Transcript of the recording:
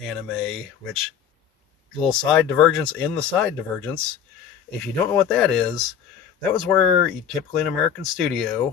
anime, which, little side divergence in the side divergence. If you don't know what that is, that was where you typically an American studio.